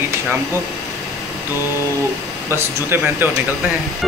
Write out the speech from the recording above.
शाम को। तो बस जूते पहनते और निकलते हैं।